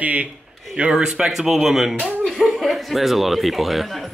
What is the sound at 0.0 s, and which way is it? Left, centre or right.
Speech, right.